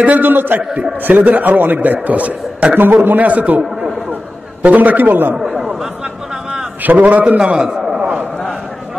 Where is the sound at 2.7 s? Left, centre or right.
Right.